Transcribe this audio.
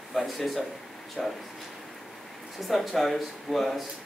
By Cesar Chavez. Cesar Chavez was